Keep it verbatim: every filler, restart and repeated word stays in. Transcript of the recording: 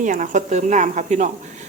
อย่างนะเขาเติมน้ำค่ะพี่น้อง